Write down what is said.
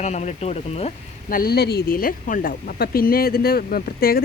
നമ്മൾ ഇട്ട് കൊടുക്കുന്നത് നല്ല രീതിയിൽ ഉണ്ടാവും. അപ്പം പിന്നെ ഇതിന്റെ പ്രത്യേകത.